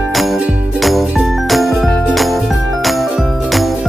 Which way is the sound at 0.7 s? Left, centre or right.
Centre.